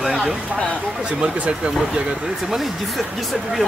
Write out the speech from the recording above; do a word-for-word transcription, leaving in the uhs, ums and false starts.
जो सिमर के सेट पे हम लोग किया करते थे, सिमर नहीं, जिस जिस सेट पे भी।